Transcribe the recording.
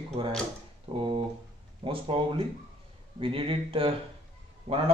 हो रहा है। तो most probably we need it 1.